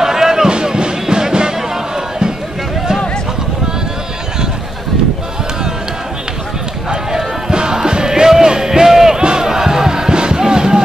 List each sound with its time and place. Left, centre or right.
0.0 s basketball bounce: centre
0.7 s music: right
6.9 s run: centre
7.5 s music: right